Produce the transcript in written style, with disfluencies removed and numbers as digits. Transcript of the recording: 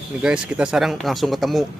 Ini guys, kita sekarang langsung ketemu.